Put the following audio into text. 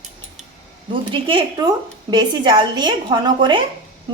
দুধটিকে একটু বেশি জাল দিয়ে ঘন করে।